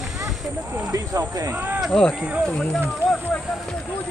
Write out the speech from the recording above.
¿Pizza o qué? Oh, aquí estoy.